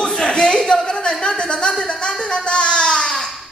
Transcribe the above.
原因がわからない。なんでだなんでだなんでなんだ。